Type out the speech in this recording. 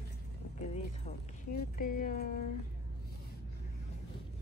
Look at these, how cute they are.